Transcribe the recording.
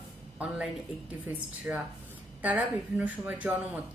Online অ্যাক্টিভিস্টরা, তারা বিভিন্ন সময় জনমত।